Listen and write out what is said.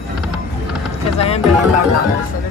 Because I am betting $5, so.